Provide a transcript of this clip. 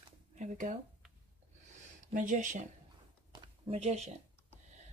Here we go. Magician. Magician.